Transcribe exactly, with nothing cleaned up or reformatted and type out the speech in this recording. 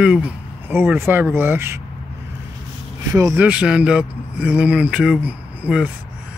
Tube over the fiberglass. Filled this end up, the aluminum tube, with